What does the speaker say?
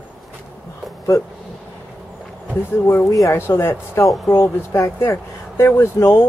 But this is where we are, so that Stout Grove is back there. There was no